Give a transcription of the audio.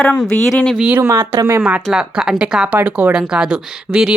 వీరిని వీరు మాత్రమే అంటే కాపాడుకోవడం కాదు, వీరి.